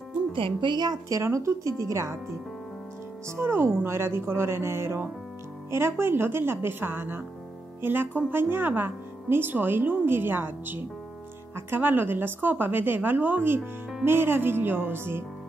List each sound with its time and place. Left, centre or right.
1.0 s speech: right
3.3 s speech: right